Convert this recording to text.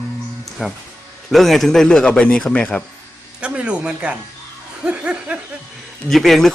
ครับ แล้วไงถึงได้เลือกเอาใบนี้ครับแม่ครับ ก็ไม่รู้เหมือนกัน หยิบเองหรือ